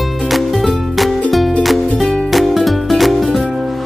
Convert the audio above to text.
(no speech)